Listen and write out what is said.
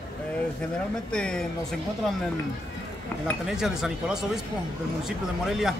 Generalmente nos encuentran en la tenencia de San Nicolás Obispo, del municipio de Morelia.